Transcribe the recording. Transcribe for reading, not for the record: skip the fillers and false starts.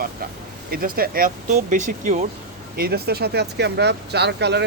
এই ড্রেসটা এত বেশি কিউট। এই ড্রেসটার সাথে আজকে আমরা 4 কালারের।